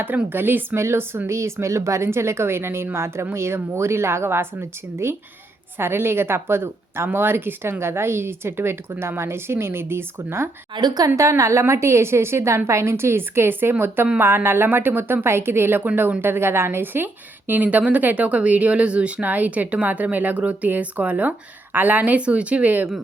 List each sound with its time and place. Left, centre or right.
0.3 s a woman's voice: right
10.8 s a woman's voice: right
11.2 s a woman's voice: right